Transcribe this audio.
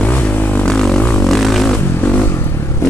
(no speech)